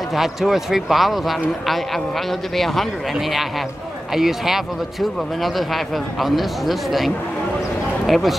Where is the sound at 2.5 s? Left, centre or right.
Centre.